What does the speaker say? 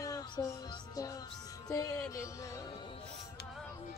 Stop, standing up.